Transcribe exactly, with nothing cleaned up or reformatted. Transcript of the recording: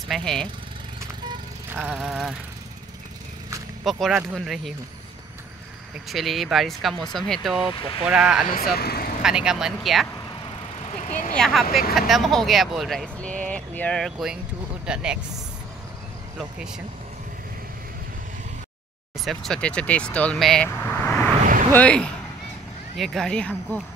मैं है आ, पकौड़ा ढूंढ रही हूँ। एक्चुअली बारिश का मौसम है तो पकौड़ा, आलू सब खाने का मन किया, लेकिन यहाँ पे ख़त्म हो गया बोल रहा है, इसलिए we are going to the next location. सब छोटे छोटे स्टॉल में। वही ये गाड़ी हमको।